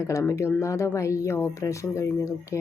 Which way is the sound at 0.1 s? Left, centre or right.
Left.